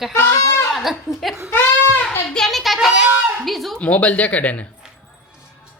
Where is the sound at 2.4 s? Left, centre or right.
Centre.